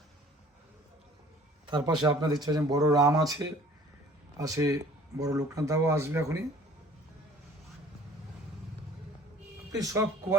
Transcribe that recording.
তার পাশে আপনার দেখতে পাচ্ছেন বড় রাম আছে, পাশে বড় লোকনাথ দাও আসবে এখনই। আপনি সব।